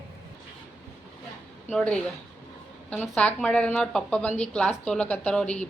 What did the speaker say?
ನೋಡ್ರಿ, ಈಗ ನನಗೆ ಸಾಕು ಮಾಡ್ಯಾರ. ಅವ್ರ ಪಪ್ಪ ಬಂದು ಕ್ಲಾಸ್ ತೊಲಕತ್ತಾರ ಅವ್ರಿಗೆ.